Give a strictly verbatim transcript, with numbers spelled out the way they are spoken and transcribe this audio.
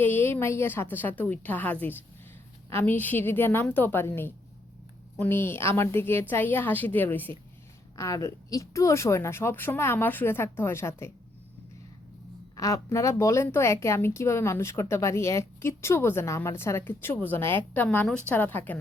এই মাইয়া সাথে সাথে উঠা হাজির। আমি সিঁড়ি দিয়ে নামতেও পারি নাই, উনি আমার দিকে চাইয়া হাসি দিয়ে রইছে। আর একটুও শোয় না, সব সময় আমার শুয়ে থাকতে হয় সাথে। আপনারা বলেন তো একে আমি কিভাবে মানুষ করতে পারি? এক কিচ্ছু বোঝে না, আমার ছাড়া কিচ্ছু বোঝে না, একটা মানুষ ছাড়া থাকে না।